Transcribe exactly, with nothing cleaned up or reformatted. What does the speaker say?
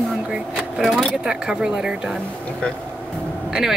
I'm hungry, but I want to get that cover letter done. Okay. Anyway.